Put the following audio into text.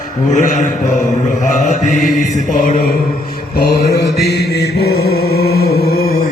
কোরআন পড়ো, হাদিস পড়ো, পড়ো দিন বই।